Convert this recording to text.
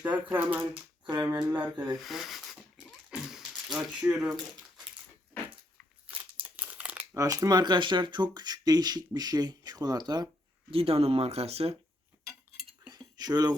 Kremelli arkadaşlar. Açıyorum. Açtım arkadaşlar. Çok küçük değişik bir şey çikolata. Dida'nın markası. Şöyle.